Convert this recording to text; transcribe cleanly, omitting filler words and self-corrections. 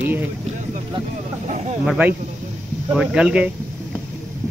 है। उमर भाई गोश्त गल गए।